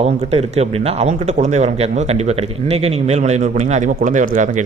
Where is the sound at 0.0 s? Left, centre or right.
Right.